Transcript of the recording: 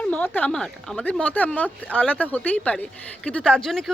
মত আমার, আমাদের মতামত আলাদা হতেই পারে, কিন্তু তার জন্য কেউ